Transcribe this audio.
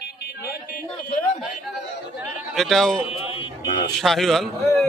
এটাও শাহিওয়াল।